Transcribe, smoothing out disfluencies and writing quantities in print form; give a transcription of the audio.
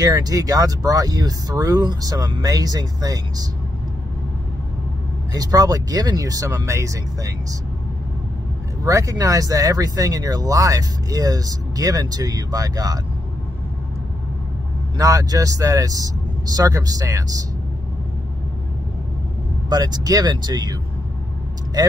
Guarantee God's brought you through some amazing things. He's probably given you some amazing things. Recognize that everything in your life is given to you by God. Not just that it's circumstance, but it's given to you.